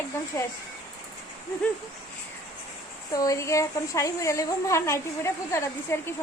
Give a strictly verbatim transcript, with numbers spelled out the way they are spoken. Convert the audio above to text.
একদম শেষ। তো ওইদিকে এখন শাড়ি পরে লেবো, মা নাইটি পরে পূজাটা দিছে আর কি।